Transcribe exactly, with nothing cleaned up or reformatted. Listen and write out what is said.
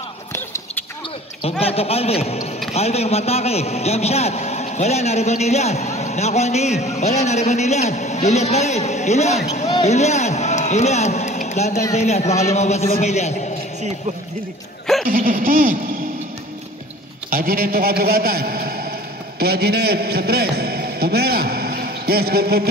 Punta to Calve. Calve umatake. Jump shot. Wala na rebound ni Elias. Nakuha ni. Wala na rebound ni Elias. Elias pa rin. Elias. Elias. Elias. Dandan sa Elias. Baka lumabas si Papa Elias. Sipag din. fifteen. Ajinel to Kabugatan. To Ajinel sa tres. Tumera. Yes, good for two.